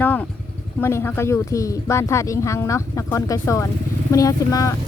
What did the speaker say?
น้อง มื้อนี้เราก็อยู่ที่บ้านธาตุอิงหังเนาะนครไกรสอนมื้อนี้เราสิมา